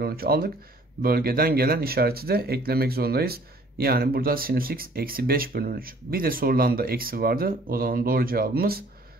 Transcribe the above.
13 aldık. Bölgeden gelen işareti de eklemek zorundayız. Yani burada sinüs x eksi 5 bölü 13. Bir de sorulan da eksi vardı. O zaman doğru cevabımız